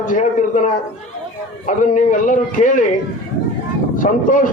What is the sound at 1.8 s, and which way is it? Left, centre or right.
A man's voice, left.